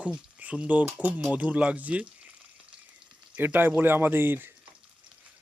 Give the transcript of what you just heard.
খুব সুন্দর, খুব মধুর লাগছে। এটাই বলে আমাদের।